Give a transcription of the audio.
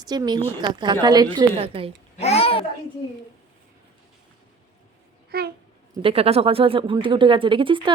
মেহুর কাকা, কাকা লেটছে। কাকাই। দেখ কাকা সকাল সকাল ঘুম থেকে উঠে গেছে, দেখেছিস তো?